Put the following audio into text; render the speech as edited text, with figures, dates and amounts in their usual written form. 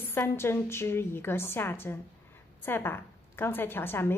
3针织一个下针，再把刚才挑下没。